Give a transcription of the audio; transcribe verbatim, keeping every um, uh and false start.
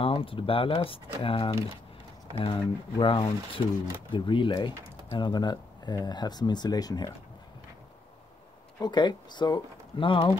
To the ballast and and ground to the relay, and I'm gonna uh, have some insulation here. Okay, so now.